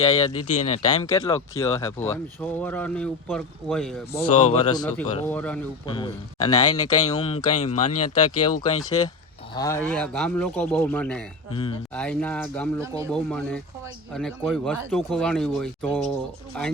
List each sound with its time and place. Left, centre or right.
0.3 s speech: left
1.0 s speech: centre
4.4 s speech: left
4.7 s speech: centre
5.8 s speech: centre
7.9 s speech: left
8.6 s speech: centre
11.5 s speech: centre
11.9 s speech: centre
12.8 s speech: centre
13.1 s speech: centre